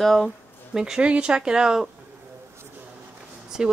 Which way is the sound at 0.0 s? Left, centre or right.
Centre.